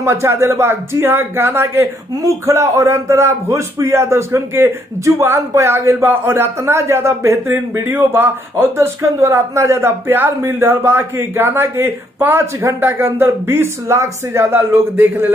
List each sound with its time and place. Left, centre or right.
0.0 s speech: right
2.2 s a man's voice: right
5.0 s speech: right
8.7 s speech: right